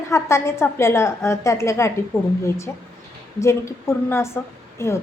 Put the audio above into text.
हातानेच आपल्याला त्यातल्या गाठी फोडून घ्यायच्या, जेणे की पूर्ण असं हे होतं.